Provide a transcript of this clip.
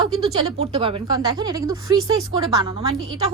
কিন্তু চাইলে পড়তে পারবেন, কারণ দেখেন এটা কিন্তু ফ্রি সাইজ করে বানানো, মানে এটা।